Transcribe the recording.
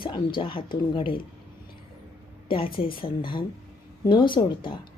आमच्या हातून घडेल. त्याचे संधान न सोडता.